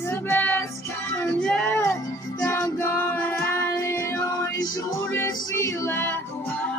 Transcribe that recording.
The best, yeah, down gone on your shoulders, we laugh.